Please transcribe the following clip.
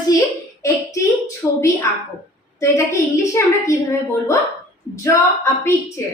একটি ছবি আঁকো। তো এটাকে ইংলিশে আমরা কিভাবে বলবো? Draw a picture.